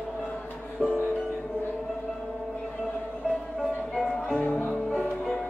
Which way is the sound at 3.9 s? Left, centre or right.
Centre.